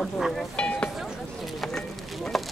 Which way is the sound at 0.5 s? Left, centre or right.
Centre.